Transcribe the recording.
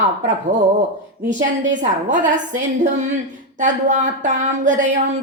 പ്രഭോ വിശന്തി സർവതഃ സിന്ധും തദ്വാത്താം.